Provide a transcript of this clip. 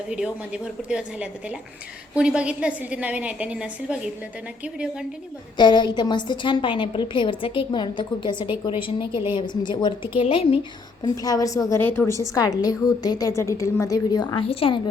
व्हिडिओमध्ये भरपूर दिवस झाले आता त्याला. कोणी बघितलं असेल, जे नवीन आहे त्यांनी नसेल बघितलं तर नक्की व्हिडिओ कंटिन्यू बघा. तर इथं मस्त छान पायनॅपल फ्लेवरचा केक बनवलं. तर खूप जास्त डेकोरेशन नाही केलं यावेळेस, म्हणजे वरती केलं आहे मी, पण फ्लावर्स वगैरे थोडेसेच काढले होते. त्याचा डिटेलमध्ये व्हिडिओ आहे चॅनलवर.